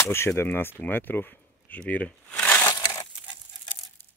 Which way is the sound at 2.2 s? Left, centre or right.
Centre.